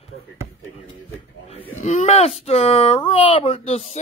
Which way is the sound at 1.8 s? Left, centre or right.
Left.